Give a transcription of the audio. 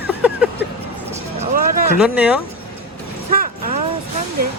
나와라. 글렀네요? 4. 아, 4인데.